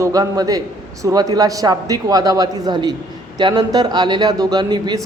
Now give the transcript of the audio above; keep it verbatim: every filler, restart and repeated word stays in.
दोघांमध्ये सुरुवातीला शाब्दिक वादावादी झाली. त्यानंतर आलेल्या दोघांनी वीज.